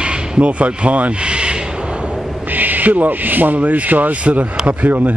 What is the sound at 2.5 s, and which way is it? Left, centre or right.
Owl, right.